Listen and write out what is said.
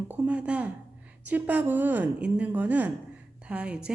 코마다 실밥은 있는 거는 다 이제.